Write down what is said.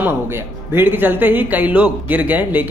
हो गया। भीड़ के चलते ही कई लोग गिर गए, लेकिन।